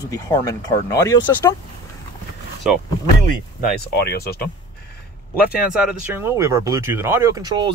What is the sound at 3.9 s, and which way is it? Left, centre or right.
Speech, left.